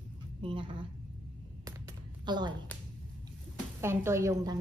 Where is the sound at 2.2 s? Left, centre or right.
Centre.